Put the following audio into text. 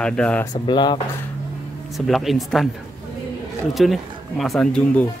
Ada seblak, seblak instan. Lucu nih, kemasan jumbo.